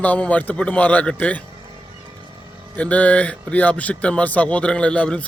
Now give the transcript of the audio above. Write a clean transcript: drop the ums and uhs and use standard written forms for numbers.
നാമം വാഴ്ത്തപ്പെടുമാറാകട്ടെ. എന്റെ പ്രിയ അഭിഷിക്തന്മാർ, സഹോദരങ്ങളെല്ലാവരും.